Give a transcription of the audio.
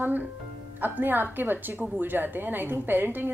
हम अपने आप के बच्चे को भूल जाते हैं, and I think parenting.